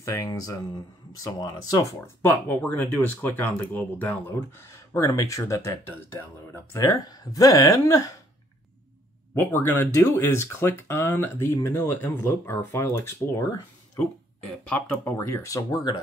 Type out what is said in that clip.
Things and so on and so forth. But what we're going to do is click on the global download. We're going to make sure that that does download up there. Then what we're going to do is click on the Manila envelope, our file explorer. Oh, it popped up over here. So we're going to